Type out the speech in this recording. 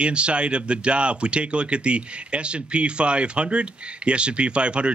Inside of the Dow. If we take a look at the S&P 500, the S&P 500